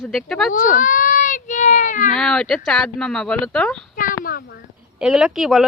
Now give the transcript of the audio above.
দেখতে পাচ্ছ? হ্যাঁ, ওইটা চাঁদ মামা বলো তো। এগুলো কি বলো?